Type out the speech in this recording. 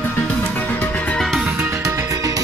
(no speech)